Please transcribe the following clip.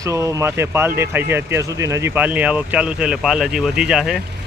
માથે પાલ દેખાય છે અત્યાર સુધી, હજી પાલની આવક ચાલુ છે એટલે પાલ હજી વધી જશે.